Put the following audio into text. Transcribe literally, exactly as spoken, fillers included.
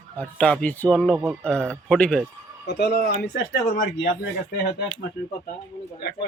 আর toffee চুয়ান্ন forty five. কথা হলো আমি চেষ্টা করবো আর কি, আপনার কাছ থেকে হয়তো এক মাসের কথা মনে করেন।